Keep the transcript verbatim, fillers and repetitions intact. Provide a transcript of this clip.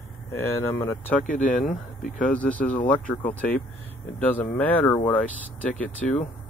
And I'm gonna tuck it in because this is electrical tape. It doesn't matter what I stick it to.